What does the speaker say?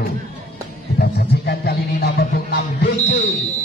Kita saksikan kali ini nomor 6 DK.